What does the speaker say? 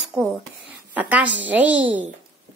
Покажи.